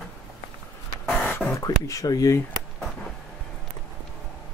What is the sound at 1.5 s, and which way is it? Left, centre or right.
Speech, left.